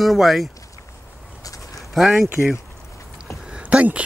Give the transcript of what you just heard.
Away. Thank you. Thank you.